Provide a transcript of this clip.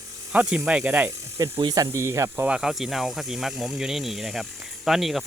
เฮาถิ่มไว้ก็ได้เป็นปุ๋ยสันดีครับเพราะว่าเขาสีเน่าเขาสีมักหมมอยู่ในนี่นะครับ ตอนนี้ก็